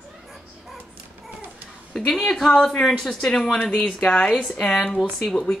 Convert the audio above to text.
So give me a call if you're interested in one of these guys, and we'll see what we